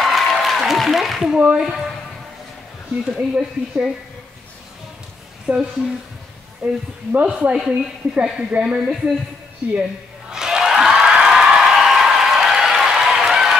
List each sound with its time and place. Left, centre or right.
0.0 s applause: centre
1.3 s a woman's voice: centre
3.2 s a woman's voice: centre
5.5 s a woman's voice: centre
6.6 s speech: right
7.5 s a woman's voice: centre
10.3 s a sound: centre